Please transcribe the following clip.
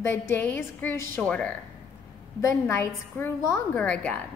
The days grew shorter. The nights grew longer again.